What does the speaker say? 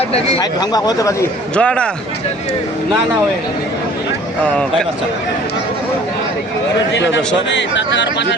60 ভাঙবা কত বাজি? জোড়াটা? না না, ওই ও, প্রিয় দর্শক।